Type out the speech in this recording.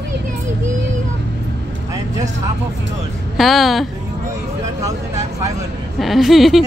I am just half of yours. हाँ। So you know, if you are 1000, I am 500.